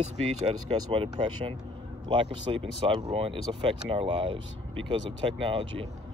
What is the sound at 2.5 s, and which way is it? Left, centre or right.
Speech, centre.